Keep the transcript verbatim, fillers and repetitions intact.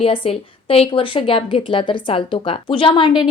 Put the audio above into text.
असेल तर एक वर्ष गॅप घेतला तर चालतो का? पूजा मांडेने.